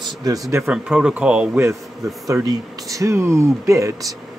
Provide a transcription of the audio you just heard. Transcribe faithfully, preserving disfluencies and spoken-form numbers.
There's a different protocol with the thirty-two bit.